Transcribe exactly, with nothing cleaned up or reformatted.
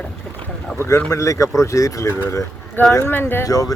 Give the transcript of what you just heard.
കിട്ടിയിട്ടുണ്ടാവും. അപ്പോൾ ഗവൺമെന്റിലേക്ക് അപ്രോച്ച് ചെയ്തിട്ടില്ല ഇതുവരെ? ഗവൺമെന്റ് ജോബിന്.